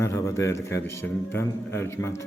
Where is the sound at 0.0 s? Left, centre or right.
Centre.